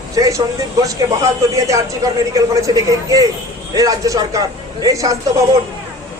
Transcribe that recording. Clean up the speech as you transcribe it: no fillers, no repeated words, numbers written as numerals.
সেই সন্দীপ ঘোষকে বহাল তবিয়তে আরজিকর মেডিকেল কলেজে রেখে কে? এই রাজ্য সরকার, এই স্বাস্থ্য ভবন।